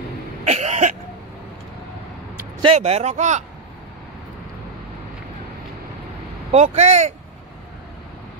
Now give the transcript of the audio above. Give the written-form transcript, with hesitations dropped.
Sik bayar rokok. Oke.